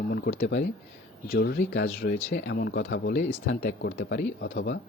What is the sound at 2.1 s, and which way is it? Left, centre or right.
Speech, left.